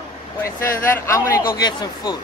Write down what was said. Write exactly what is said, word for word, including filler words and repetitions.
But instead of that, I'm gonna go get some food.